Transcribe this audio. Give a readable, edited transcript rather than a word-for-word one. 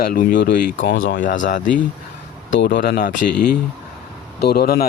လူမျိုးတို့၏ခေါင်းဆောင်ရာဇာသည် သုဒ္ဓေါဒနဖြစ်၏။ သုဒ္ဓေါဒန